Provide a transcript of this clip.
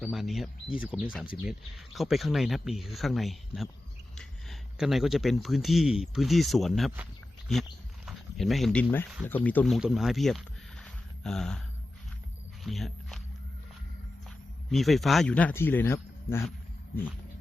ประมาณนี้ครับ20กว่าเมตร30 เมตร เข้าไปข้างในนะครับนี่คือข้างในนะครับ ข้างในก็จะเป็นพื้นที่สวนนะครับ เนี่ย เห็นไหมเห็นดินไหมแล้วก็มีต้นมงต้นไม้เพียบ นี่ฮะ มีไฟฟ้าอยู่หน้าที่เลยนะครับนี่